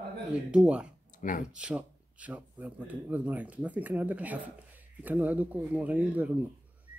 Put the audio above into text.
الدوار. نعم. تشا ولاد إبراهيم، تما فين كان هذاك الحفل، كانوا هذوك المغنيين بيغنوا.